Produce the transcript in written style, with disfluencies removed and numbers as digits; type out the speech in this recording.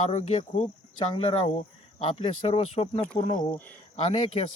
आरोग्य खूप चांगलं राहो, आपले सर्व स्वप्न पूर्ण हो. अनेक या.